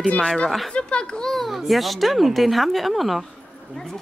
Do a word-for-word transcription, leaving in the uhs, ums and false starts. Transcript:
Die Myra. Super groß. Ja, stimmt, den haben wir immer noch.